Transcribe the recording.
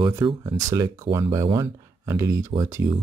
Go through and select one by one and delete what you